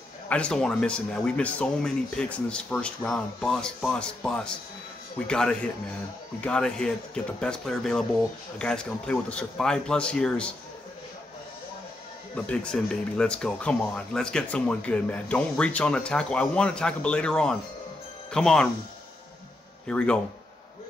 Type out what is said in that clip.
I just don't want to miss it, man. We've missed so many picks in this first round. Bust, bust, bust. We got to hit, man. We got to hit. Get the best player available. A guy that's going to play with us for 5+ years. The pick's in, baby. Let's go. Come on. Let's get someone good, man. Don't reach on a tackle. I want a tackle, but later on. Come on. Here we go.